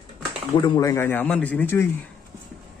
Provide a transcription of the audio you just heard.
Gue udah mulai nggak nyaman di sini cuy.